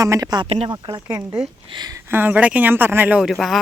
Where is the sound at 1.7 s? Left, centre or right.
Right.